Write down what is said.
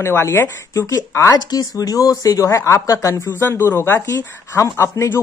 होने वाली है, क्योंकि आज की इस वीडियो से जो है आपका कंफ्यूजन दूर होगा कि हम अपने जो